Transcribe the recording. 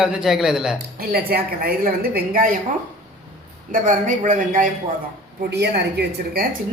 வந்து சேர்க்கல இதில்? இல்லை, சேர்க்கலை. இதில் வந்து வெங்காயம் இந்த பாருங்க, இவ்வளோ வெங்காயம் போதும். பொடியாக நறுக்கி வச்சுருக்கேன். சின்ன.